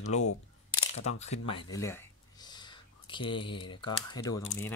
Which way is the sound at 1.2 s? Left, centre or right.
Centre.